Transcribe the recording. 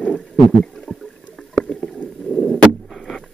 (no speech)